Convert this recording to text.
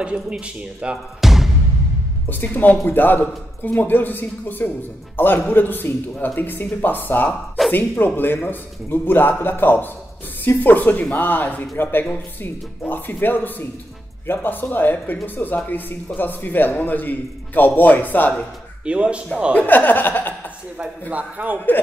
Bonitinha, tá? Você tem que tomar um cuidado com os modelos de cinto que você usa. A largura do cinto, ela tem que sempre passar sem problemas no buraco da calça. Se forçou demais, já pega outro cinto. A fivela do cinto. Já passou da época de você usar aquele cinto com aquelas fivelonas de cowboy, sabe? Eu acho da hora. Você vai pro Villa Country?